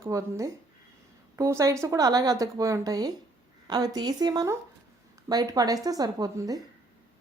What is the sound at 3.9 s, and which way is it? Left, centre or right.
A woman's voice, right.